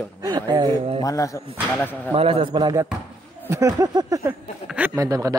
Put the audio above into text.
Ay, Malas, malas. Malas sa panagat. Mandam kada.